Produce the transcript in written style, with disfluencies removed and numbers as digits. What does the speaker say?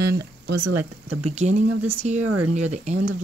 Was it like the beginning of this year or near the end of